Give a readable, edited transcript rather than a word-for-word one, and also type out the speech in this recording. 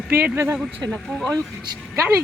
পেট ব্যথা করছে না ওই গাড়ি।